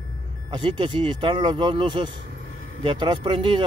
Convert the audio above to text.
Así que si están las dos luces de atrás prendidas,